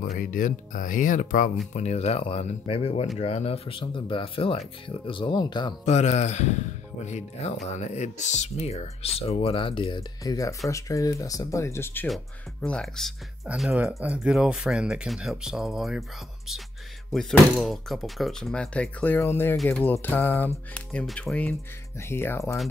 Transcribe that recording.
He did. He had a problem when he was outlining. Maybe it wasn't dry enough or something, but I feel like it was a long time. But when he'd outline it, it'd smear. So what I did, he got frustrated. I said, buddy, just chill, relax. I know a good old friend that can help solve all your problems. We threw a little couple coats of matte clear on there, gave a little time in between, and he outlined.